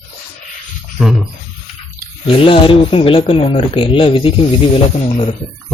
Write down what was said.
எல்லா அறிவுக்கும் விலக்குன்னு ஒன்று இருக்குது, எல்லா விதிக்கும் விதி விலக்குன்னு ஒன்று இருக்குது.